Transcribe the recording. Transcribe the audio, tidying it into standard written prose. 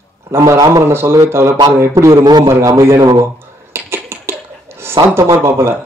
நம்ம ராமர் அண்ணன் சொல்லவே தேவையில்ல. பாருங்க எப்படி ஒரு முகம் பாருங்க, அமைதியான முகம், சாந்தமா இருப்பாப்புல.